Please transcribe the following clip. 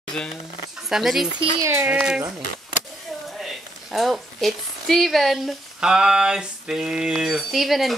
Somebody's here. Oh, it's Steven. Hi, Steve. Steven and